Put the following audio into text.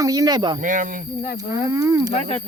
กินได้บ่ แม่น กินได้เบิด อืม